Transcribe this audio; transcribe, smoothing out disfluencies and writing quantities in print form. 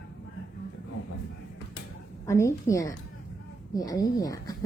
อันนี้เหี่ย นี่ อันนี้เหี่ย